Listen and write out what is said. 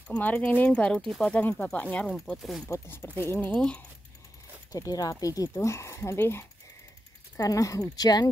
Kemarin ini baru dipotongin bapaknya rumput-rumput seperti ini, jadi rapi gitu. Tapi karena hujan.